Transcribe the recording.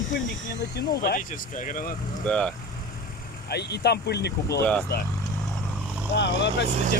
Пыльник не натянул, да? Водительская граната. Да. А и там пыльнику было пизда. Да, он опять.